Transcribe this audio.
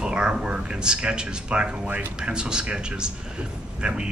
Artwork and sketches, black and white pencil sketches that we